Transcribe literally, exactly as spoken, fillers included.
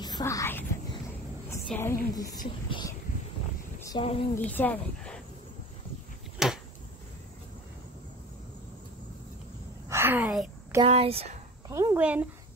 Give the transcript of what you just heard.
Five, seventy-six, seventy-seven. Alright, guys, penguin.